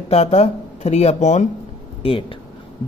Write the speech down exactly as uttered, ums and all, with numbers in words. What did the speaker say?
कितना आता? Three upon eight.